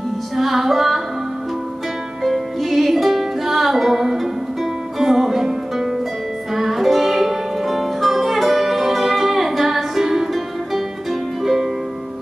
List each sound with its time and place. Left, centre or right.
0.4 s female singing: centre
2.2 s music: centre